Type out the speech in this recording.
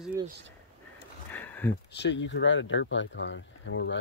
Easiest shit you could ride a dirt bike on, and we're riding.